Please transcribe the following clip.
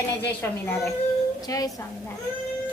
Jay Swaminarayan. Jay Swaminarayan.